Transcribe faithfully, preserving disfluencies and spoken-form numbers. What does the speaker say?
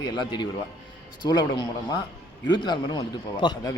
எல்லாம் தேடி வருவா. ஸ்தூல உடம்பு மூலமாக இருபத்தி நாலு மணி நேரம் வந்துட்டு போவா. அதான்.